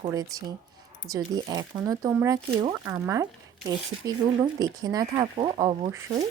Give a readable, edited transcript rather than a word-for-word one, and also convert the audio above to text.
করেছি। যদি এখনও তোমরা কেউ আমার রেসিপিগুলো দেখে না থাকো, অবশ্যই।